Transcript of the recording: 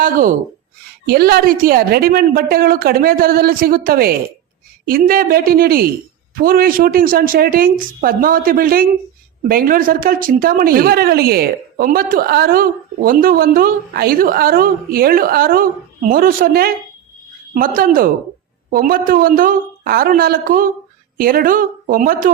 ಹಾಗೂ ಎಲ್ಲ ರೀತಿಯ ರೆಡಿಮೇಡ್ ಬಟ್ಟೆಗಳು ಕಡಿಮೆ ದರದಲ್ಲಿ ಸಿಗುತ್ತವೆ. ಇಂದೇ ಭೇಟಿ ನೀಡಿ. Purvi shootings and shirtings, Padmavati building, Bengaluru circle, Chintamani. ವಿವರಗಳಿಗೆ 9611567630, ಮತ್ತೊಂದು 91642 9.